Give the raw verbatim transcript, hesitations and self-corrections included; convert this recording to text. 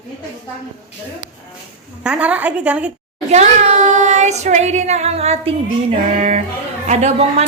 Nan ara ay bidan. Guys, ready na ang ating dinner. Adobong.